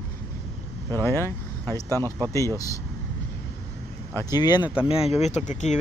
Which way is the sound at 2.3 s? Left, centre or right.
Centre.